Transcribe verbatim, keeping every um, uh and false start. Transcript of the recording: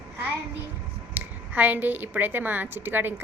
Hi అండి. Hi అండి. ఇప్పుడైతే మా చిట్టిగాడు ఇంకా.